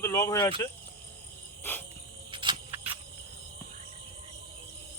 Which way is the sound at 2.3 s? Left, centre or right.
Centre.